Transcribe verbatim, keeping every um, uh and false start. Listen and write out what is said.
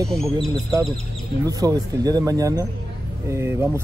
Con gobierno del Estado, incluso este, el día de mañana eh, vamos.